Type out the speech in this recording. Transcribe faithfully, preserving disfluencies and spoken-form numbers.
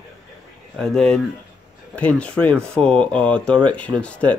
And then pins three and four are direction and step.